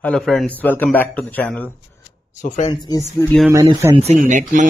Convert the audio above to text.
Hello friends, welcome back to the channel. So friends, इस video में मैंने fencing net मंगाया।